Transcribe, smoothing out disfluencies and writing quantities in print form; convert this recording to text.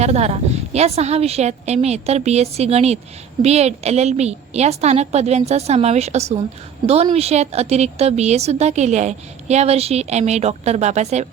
विचारधारा या सहा विषयात MA तर BSc गणित, B.Ed, LLB या स्नातक पदव्यांचा समावेश असून दोन विषयात अतिरिक्त BA सुद्धा केले आहे. यावर्षी MA doctor Babasaheb.